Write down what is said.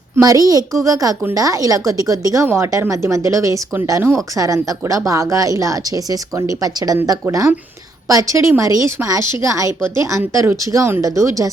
మరీ ఎక్కువగా కాకుండా ఇలా కొద్ది కొద్దిగా వాటర్ మధ్య మధ్యలో వేసుకుంటాను. ఒకసారి అంతా కూడా బాగా ఇలా చేసేసుకోండి పచ్చడంతా కూడా. పచ్చడి మరీ స్మాష్గా అయిపోతే అంత రుచిగా ఉండదు.